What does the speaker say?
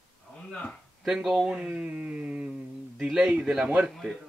Tengo un delay de la muerte.